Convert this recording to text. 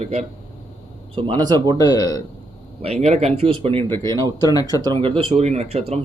இருக்கார். ஸோ மனசை போட்டு பயங்கர கன்ஃபியூஸ் பண்ணிட்டு இருக்கு. ஏன்னா உத்திர நட்சத்திரங்கிறது சூரிய நட்சத்திரம்.